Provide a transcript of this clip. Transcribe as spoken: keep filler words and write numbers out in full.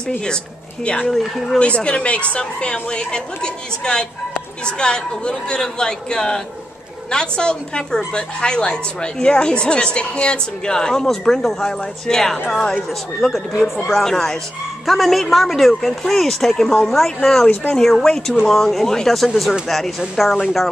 Be here. He's, yeah, He really, he really doesn't. He's going to make some family, and look at, he's got, he's got a little bit of like, uh, not salt and pepper, but highlights right there. He's Yeah, he does. just a handsome guy. Almost brindle highlights. Yeah. Yeah. Oh, he's just sweet. Look at the beautiful brown eyes. Come and meet Marmaduke, and please take him home right now. He's been here way too long, and he Boy. doesn't deserve that. He's a darling, darling.